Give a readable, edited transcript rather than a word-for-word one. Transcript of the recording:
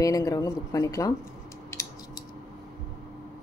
வேணுங்கிறவங்க புக் பண்ணிக்கலாம்.